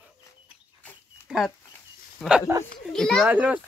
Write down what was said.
Cut. Balos. Balos.